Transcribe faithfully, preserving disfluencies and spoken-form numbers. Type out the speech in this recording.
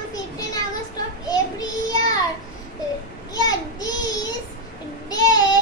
fifteen August of every year. Yeah, this day.